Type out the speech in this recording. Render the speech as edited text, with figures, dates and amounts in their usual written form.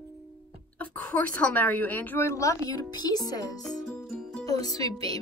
Of course I'll marry you, Andrew. I love you to pieces. Oh, sweet baby.